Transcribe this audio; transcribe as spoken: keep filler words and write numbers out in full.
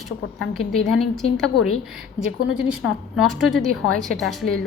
করতাম, কিন্তু ইদানিং চিন্তা করি যে কোনো জিনিস নষ্ট যদি হয় সেটা আসলে।